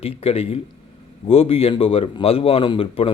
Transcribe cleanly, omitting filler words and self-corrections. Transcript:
டீக்கடையில் கோபி என்பவர் மதுபானம் விற்பனை.